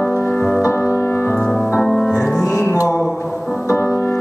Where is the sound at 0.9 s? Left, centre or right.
Left.